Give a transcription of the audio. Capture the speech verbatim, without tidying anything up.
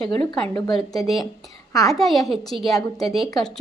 ಕಂಡುಬರುತ್ತದೆ. ಆದಾಯ ಹೆಚ್ಚಿಗೆ ಆಗುತ್ತದೆ, ಖರ್ಚು.